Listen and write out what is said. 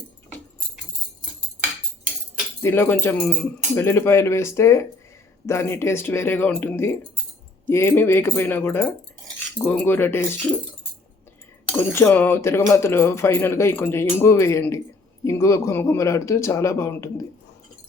దీనిలో కొంచెం వెల్లుల్లిపాయలు వేస్తే దాని టేస్ట్ వేరేగా ఉంటుంది. ఏమీ వేయకపోయినా కూడా గోంగూర టేస్ట్. కొంచెం తిరగమాతలో ఫైనల్గా కొంచెం ఇంగువ వేయండి. ఇంగువ గుమగుమలాడుతూ చాలా బాగుంటుంది.